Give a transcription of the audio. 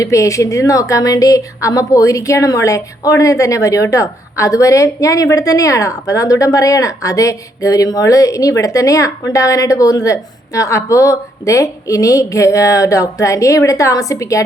പേഷ്യൻറ്റിനെ നോക്കാൻ വേണ്ടി അമ്മ പോയിരിക്കുകയാണ് മോളെ, ഉടനെ തന്നെ വരും കേട്ടോ, അതുവരെ ഞാൻ ഇവിടെ തന്നെയാണോ? അപ്പോൾ നന്ദൂട്ടൻ പറയാണ്, അതെ ഗൗരിമോള് ഇനി ഇവിടെ തന്നെയാണ് ഉണ്ടാകാനായിട്ട് പോകുന്നത്. അപ്പോൾ ദേ ഇനി ഡോക്ടർ ആൻറ്റിയെ ഇവിടെ താമസിപ്പിക്കാം.